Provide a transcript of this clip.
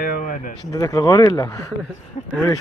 شد داك الغوريلا.